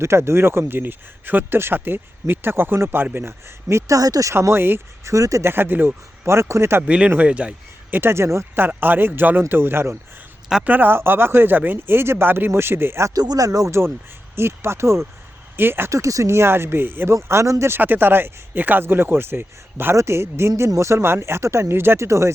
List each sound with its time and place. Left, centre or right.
0.0 s speech: right
4.4 s speech: right
5.0 s speech: right
5.5 s speech: right
6.2 s speech: right
6.8 s speech: centre; by 8.6 s right
8.6 s speech: right
13.1 s speech: right
14.3 s speech: right
15.9 s speech: right
17.2 s speech: right
17.7 s speech: right